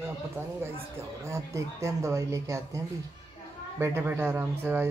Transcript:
पता नहीं गाइस क्या हो रहा है, अब देखते हैं, हम दवाई लेके आते हैं अभी बैठे बैठे आराम से। गाइस।